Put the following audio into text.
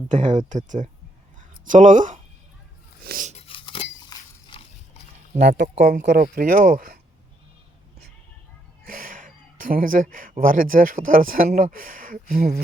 দেখা হচ্ছে। চলো গো, নাটক কম করো প্রিয়। তুমি যে বাড়ির যা সুতার জন্য।